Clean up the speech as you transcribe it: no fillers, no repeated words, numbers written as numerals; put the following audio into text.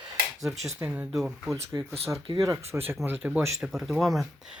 Запчастини до польської косарки Wirax. Ось, як можете бачити перед вами.